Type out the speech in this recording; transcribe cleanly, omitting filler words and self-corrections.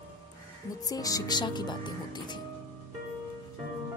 मुझसे शिक्षा की बातें होती थी।